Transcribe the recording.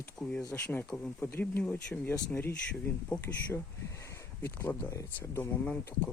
Слідкує за шнековим подрібнювачем, ясна річ, що він поки що відкладається до моменту, коли.